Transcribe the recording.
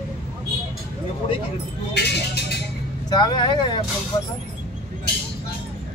चावी आहे का या कुलपाचा?